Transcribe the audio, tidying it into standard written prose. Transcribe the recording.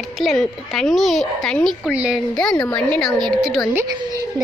இடத்துல தண்ணிக்குள்ளேருந்து அந்த மண்ணை நாங்கள் எடுத்துகிட்டு வந்து இந்த.